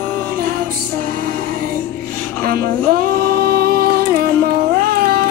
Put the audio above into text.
Outside. I'm alone, I'm alright.